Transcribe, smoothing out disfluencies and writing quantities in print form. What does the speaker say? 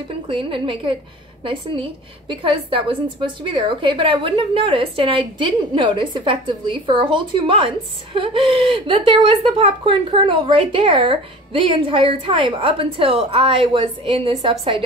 And clean and make it nice and neat, because that wasn't supposed to be there, okay? But I wouldn't have noticed, and I didn't notice effectively for a whole 2 months that there was the popcorn kernel right there the entire time up until I was in this upside